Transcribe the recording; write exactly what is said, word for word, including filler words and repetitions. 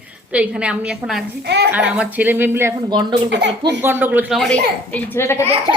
তো এখানে আমি এখন আছি, আর আমার ছেলে মেয়ে মিলে এখন গন্ডগোল করছিল, খুব গন্ডগোল করছিল। আমার এই এই ছেলেটাকে দেখছো?